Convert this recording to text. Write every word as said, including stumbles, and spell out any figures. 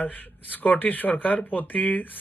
Scottish সরকার প্রতি।